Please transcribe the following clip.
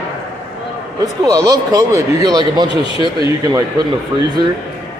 That's cool. I love COVID. You get like a bunch of shit that you can like put in the freezer.